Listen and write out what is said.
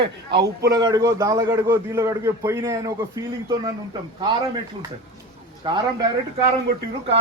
ఆ ఉప్పుల గడిగో దాల గడిగో దీల గడిగో పోయినాయని ఒక ఫీలింగ్తో నన్ను ఉంటాం. కారం ఎట్లుంటుంది? కారం డైరెక్ట్ కారం కొట్టిర్రు.